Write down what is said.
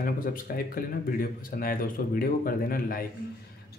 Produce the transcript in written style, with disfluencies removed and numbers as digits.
Channel को subscribe कर लेना, वीडियो पसंद आए दोस्तों वीडियो को कर देना लाइक।